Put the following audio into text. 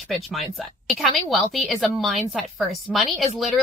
Bitch mindset. Becoming wealthy is a mindset first. Money is literally